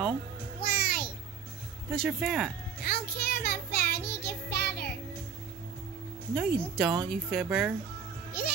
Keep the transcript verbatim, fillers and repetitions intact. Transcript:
Why? Because you're fat. I don't care about fat. I need to get fatter. No, you don't, you fibber. Yes,